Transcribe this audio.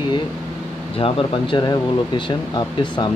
ये जहाँ पर पंचर है वो लोकेशन आपके सामने।